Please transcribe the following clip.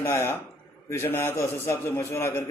आया तो असद साहब से मशवरा करके।